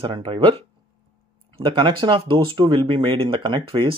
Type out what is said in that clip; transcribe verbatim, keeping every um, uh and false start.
And driver. The connection of those two will be made in the connect phase.